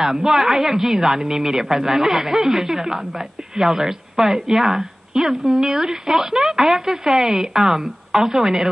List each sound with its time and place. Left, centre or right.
0.0 s a woman's voice: centre